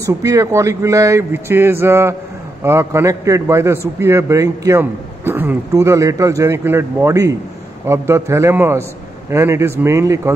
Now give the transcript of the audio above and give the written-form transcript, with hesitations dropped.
Superior colliculi, which is connected by the superior brachium to the lateral geniculate body of the thalamus, and it is mainly